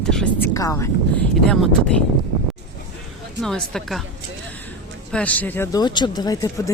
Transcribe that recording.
Це щось цікаве. Йдемо туди. Ну, ось така перший рядочок. Давайте подивимося.